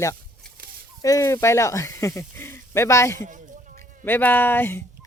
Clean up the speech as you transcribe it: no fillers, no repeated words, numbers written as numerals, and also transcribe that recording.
แล้ว เออ ไปแล้ว บ๊ายบาย บ๊ายบาย